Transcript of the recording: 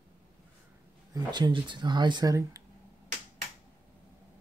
Let me change it to the high setting.